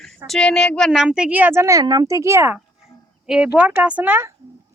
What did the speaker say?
ট্রেনে একবার নামতে গিয়া, জানেন, নামতে গিয়া এই বরকা আছে না,